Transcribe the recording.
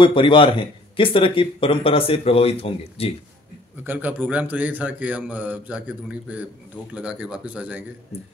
परिवार हैं, किस तरह की परंपरा से प्रभावित होंगे? जी, कल का प्रोग्राम तो यही था कि हम जाके धूनी पे धोख लगा के वापस आ जाएंगे।